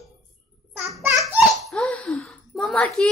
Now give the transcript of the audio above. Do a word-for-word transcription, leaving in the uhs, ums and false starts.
पापा की। मम्मा की।